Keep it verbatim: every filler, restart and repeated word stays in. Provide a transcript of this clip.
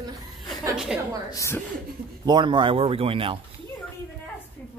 Okay. Lauren and Mariah, where are we going now? You don't even ask people.